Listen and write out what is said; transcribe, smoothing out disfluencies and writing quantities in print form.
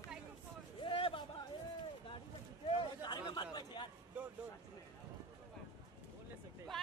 ए बाबा, ए गाड़ी में गाड़ी में मत बैठ यार। डोर डोर बोल नहीं सकते।